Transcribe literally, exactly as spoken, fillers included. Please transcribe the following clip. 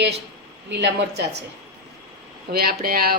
Paste, લીલા મરચાં છે. હવે આપણે આ.